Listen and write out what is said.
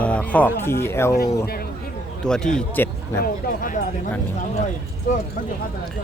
คอก TL ตัวที่ 7 นะครับ อันนี้นะครับ